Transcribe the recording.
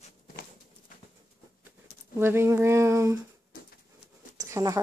Living room. It's kind of hard.